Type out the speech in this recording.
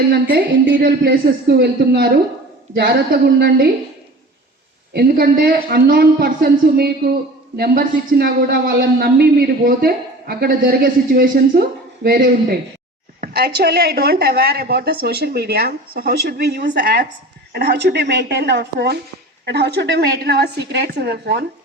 ఏంటంటే ఇంటీరియర్ ప్లేసెస్కు వెళ్తున్నారు, జాగ్రత్తగా ఉండండి. ఎందుకంటే అన్నోన్ పర్సన్స్ మీకు నెంబర్స్ ఇచ్చినా కూడా వాళ్ళని నమ్మి మీరు పోతే అక్కడ జరిగే సిచ్యువేషన్స్ వేరే ఉంటాయి. Actually, I don't aware about the social media. So how should we use the apps and how should we maintain our phone and how should we maintain our secrets in the phone?